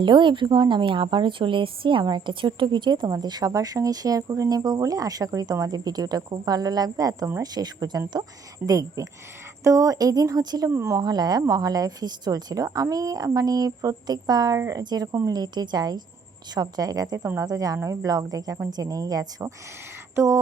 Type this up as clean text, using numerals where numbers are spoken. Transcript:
Hello everyone, আমি আবারও চলে এসেছি আমার একটা ছোট্ট ভিডিও তোমাদের সবার সঙ্গে শেয়ার করে নেব বলে। আশা করি তোমাদের ভিডিওটা খুব ভালো লাগবে আর তোমরা শেষ পর্যন্ত দেখবে। তো এদিন হচ্ছিল মহালয়া, মহালয়া ফিস্ট চলছিল। আমি মানে প্রত্যেকবার যেরকম লেটে যাই সব জায়গাতে, তোমরা তো জানোই, ব্লগ দেখে এখন জেনেই গেছো। তো।